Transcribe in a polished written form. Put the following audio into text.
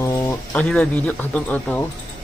Aji la video khatam ata ho.